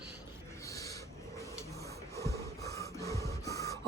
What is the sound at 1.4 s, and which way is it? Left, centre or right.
Printer, centre.